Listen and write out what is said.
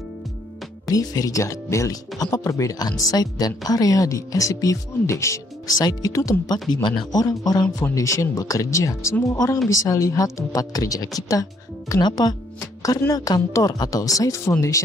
Dari Ferry Bailey, apa perbedaan site dan area di SCP Foundation? Site itu tempat di mana orang-orang Foundation bekerja. Semua orang bisa lihat tempat kerja kita. Kenapa? Karena kantor atau site Foundation.